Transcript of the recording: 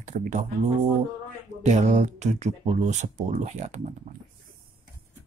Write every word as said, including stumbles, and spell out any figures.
Terlebih dahulu Dell tujuh puluh sepuluh ya teman-teman.